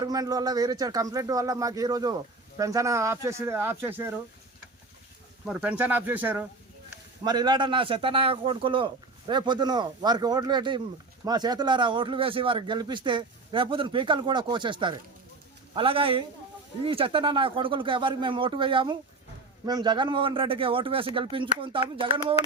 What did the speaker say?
Argument వల్ల, వేరే complaint వల్ల మాకు ఈరోజు పెన్షన్ ఆఫ్ చేశారు. మరి పెన్షన్ ఆఫ్ చేశారు. మరి ఇలాంటి నా శతనా కొడుకులు రేపొద్దున వారికి ఓట్లు పెట్టి మా చేతులారా ఓట్లు వేసి వారికి గెలిపిస్తే రేపొద్దున పీకలు కూడా కోసేస్తారు. అలాగే ఈ చెత్తన నా కొడుకులకు ఎవరికి మేము ఓటు వేయము. మేము జగన్మోహన్ రెడ్డికి ఓటు వేసి గెలిపించుకుంటాము. జగన్మోహన్.